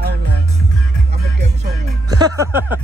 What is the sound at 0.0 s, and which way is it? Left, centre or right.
Music, right.